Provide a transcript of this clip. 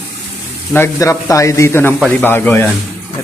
Nag-drop tayo dito ng panibago, yan.